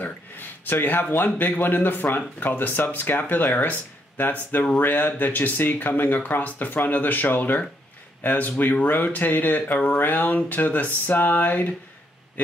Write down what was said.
So you have one big one in the front called the subscapularis. That's the red that you see coming across the front of the shoulder. As we rotate it around to the side,